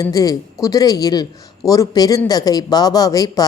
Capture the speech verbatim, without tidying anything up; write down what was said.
குதிரையில் ஒரு பெருந்தகை பாபாவை.